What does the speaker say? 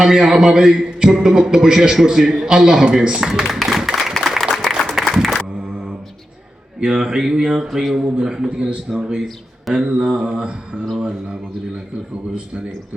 আমি আমার এই ছোট্ট বক্তব্য শেষ করছি। আল্লাহ হাফেজ। ইয়া হাইয়ু ইয়া কাইয়ুম বিরহমাতিকা নাস্তাগীথ। আল্লাহ, আরো আল্লাহ, আমাদের এলাকার কবরস্থানে।